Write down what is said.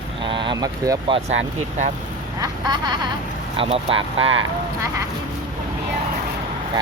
มะเขือปลอดสารพิษครับ เอามาฝากป้า คนเดียว